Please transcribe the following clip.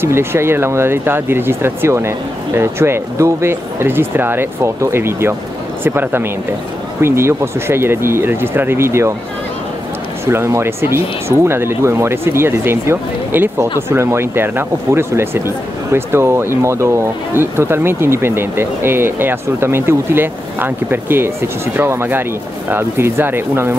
Possibile scegliere la modalità di registrazione, cioè dove registrare foto e video separatamente. Quindi io posso scegliere di registrare video sulla memoria SD, su una delle due memorie SD ad esempio, e le foto sulla memoria interna oppure sull'SD. Questo in modo totalmente indipendente e è assolutamente utile anche perché se ci si trova magari ad utilizzare una memoria